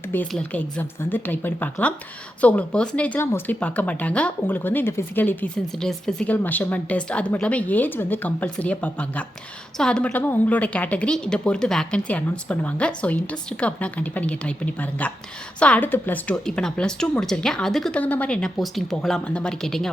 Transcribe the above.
பேஸில் இருக்க எக்ஸாம்ஸ் வந்து ட்ரை பண்ணி பார்க்கலாம். ஸோ உங்களுக்கு பர்சன்டேஜ்லாம் மோஸ்ட்லி பார்க்க மாட்டாங்க. உங்களுக்கு வந்து இந்த physical efficiency test, physical measurement test, அது மட்டும் இல்லாமல் ஏஜ் வந்து கம்பல்சரியாக பார்ப்பாங்க. ஸோ அது மட்டும் இல்லாமல் உங்களோட கேட்டகரி இதை பொறுத்து வேகன்சி அனௌன்ஸ் பண்ணுவாங்க. ஸோ இன்ட்ரெஸ்ட் இருக்குது அப்படின்னா கண்டிப்பாக நீங்கள் ட்ரை பண்ணி பாருங்கள். ஸோ அடுத்து +2. இப்போ நான் +2 முடிச்சிருக்கேன், அதுக்கு தகுந்த மாதிரி என்ன போஸ்டிங் போகலாம் அந்த மாதிரி கேட்டிங்க.